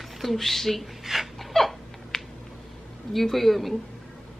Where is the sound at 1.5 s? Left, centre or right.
Centre.